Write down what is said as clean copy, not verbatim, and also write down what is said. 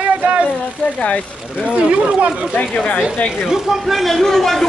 Guys. That's it, guys. You the one. Thank you, guys. Thank you. You complain and you the one.